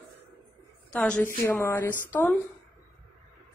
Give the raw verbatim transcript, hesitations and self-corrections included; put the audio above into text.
Та же фирма Ariston.